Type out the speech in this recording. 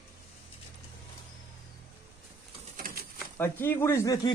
কি করিস রে তুই?